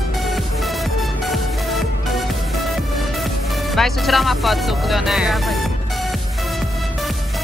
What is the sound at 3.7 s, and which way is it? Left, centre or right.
Speech, centre.